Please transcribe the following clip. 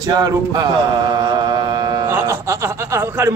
Kyalo. Kale.